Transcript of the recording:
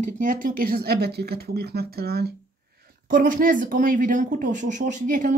Itt nyertünk, és az E betűket fogjuk megtalálni. Akkor most nézzük a mai videónk utolsó sorsjegyét. A